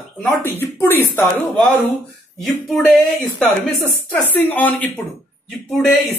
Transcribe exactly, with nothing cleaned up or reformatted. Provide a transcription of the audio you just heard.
Not ఇప్పుడు ఇస్తారు, వారు ఇప్పుడే ఇస్తారు. Means stressing on ఇప్పుడు, ఇప్పుడే.